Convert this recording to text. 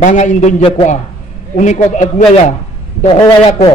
ᱵᱟᱝᱟ, ᱤᱧ ᱫᱚᱧ ᱤᱭᱟᱹ ᱠᱚᱜᱼᱟ᱾ ᱩᱱᱤ ᱠᱚ ᱟᱹᱜᱩᱣᱟᱭᱟ, ᱫᱚᱦᱚᱣᱟᱭᱟ ᱠᱚ᱾